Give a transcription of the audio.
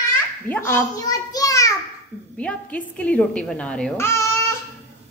भैया आप किसके लिए रोटी बना रहे हो?